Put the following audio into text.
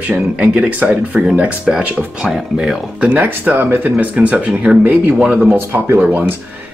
And get excited for your next batch of plant mail. The next myth and misconception here may be one of the most popular ones.